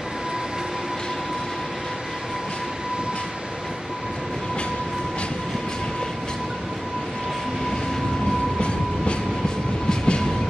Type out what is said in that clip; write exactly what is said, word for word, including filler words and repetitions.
(no speech)